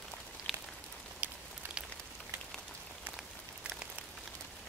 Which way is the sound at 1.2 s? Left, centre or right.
Right.